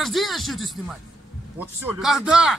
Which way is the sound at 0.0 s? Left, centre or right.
Centre.